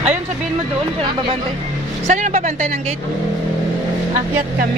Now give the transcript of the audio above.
Ayun, sabihin mo doon sa nagbabantay. Saan yung nagbabantay ng gate? Akyat kami.